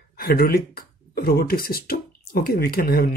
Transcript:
Hydraulic robotic system. Okay, we can have